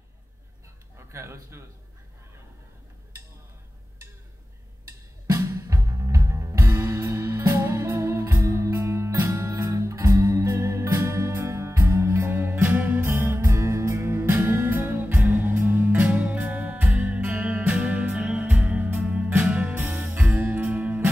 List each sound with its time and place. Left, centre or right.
0.9 s speech: right
5.2 s music: right